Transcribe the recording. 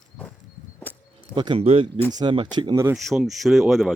Bakın böyle mesela bak çiçeklerin şu an şöyle olay da var.